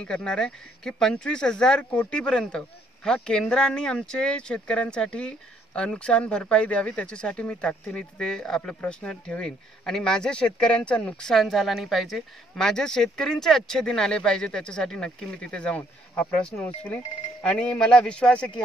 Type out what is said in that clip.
करणार आहे की 25,000 कोटीपर्यंत हा केंद्राने आमचे शेतकऱ्यांसाठी नुकसान भरपाई द्यावी, त्याच्यासाठी मी ताकदीने तिथे आपला प्रश्न ठेवीन आणि माझ्या शेतकऱ्यांचं नुकसान झाला नाही पाहिजे, माझ्या शेतकऱ्यांचे अच्छे दिन आले पाहिजे, त्याच्यासाठी नक्की मी तिथे जाऊन हा प्रश्न उचलेन आणि मला विश्वास आहे की.